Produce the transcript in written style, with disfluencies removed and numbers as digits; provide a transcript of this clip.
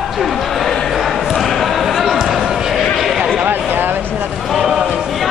Venga, chaval, que a ver si la tercera otra vez.